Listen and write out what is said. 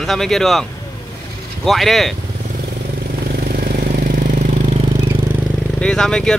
Sang bên kia đường. Gọi đi. Đi sang bên kia.